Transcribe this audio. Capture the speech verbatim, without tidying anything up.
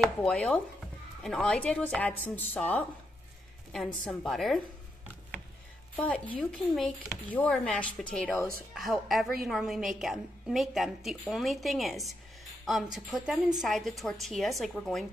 They boiled, and all I did was add some salt and some butter. But you can make your mashed potatoes however you normally make them. Make them. The only thing is um, to put them inside the tortillas like we're going.